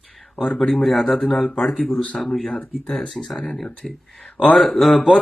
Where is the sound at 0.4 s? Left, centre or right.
Left.